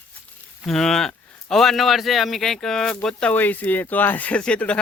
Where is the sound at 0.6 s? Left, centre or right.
Centre.